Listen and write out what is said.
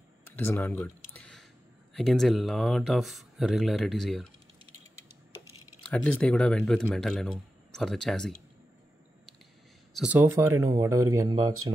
It is not good. I can see a lot of irregularities here. At least they could have went with metal, for the chassis. So far, whatever we unboxed,